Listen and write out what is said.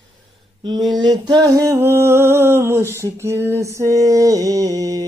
मिलता है वो मुश्किल से।